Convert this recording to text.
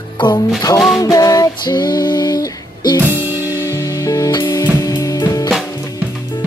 共同的记忆。